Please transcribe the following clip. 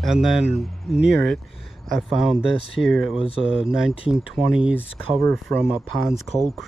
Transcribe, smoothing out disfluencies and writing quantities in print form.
And then near it, I found this here. It was a 1920s cover from a Pond's Coal